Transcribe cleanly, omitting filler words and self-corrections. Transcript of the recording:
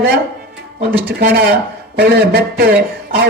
ಒಂದಿಷ್ಟು ಕಣ, ಒಳ್ಳೆಯ ಬಟ್ಟೆ ಆ.